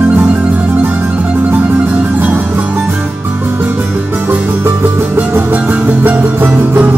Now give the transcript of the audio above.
(no speech)